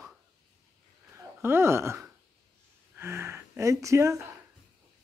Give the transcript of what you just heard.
हाँ अच्छा।